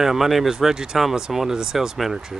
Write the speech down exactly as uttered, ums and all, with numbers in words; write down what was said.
My name is Reggie Thomas. I'm one of the sales managers.